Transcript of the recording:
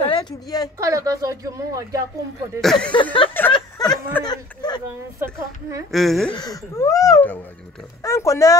Tulye. Kale gaza ogimuwa ojja kumpolera. Nseka. Mutawaanyi, mutawaanyi. Enkona.